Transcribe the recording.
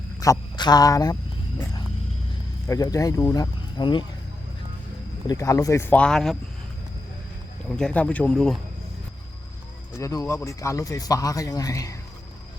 ขับคานะครับเนี่ย เดี๋ยวจะให้ดูนะครับตรงนี้ บริการรถไฟฟ้านะครับ เดี๋ยวผมจะให้ท่านผู้ชมดู เดี๋ยวจะดูว่าบริการรถไฟฟ้าเขายังไง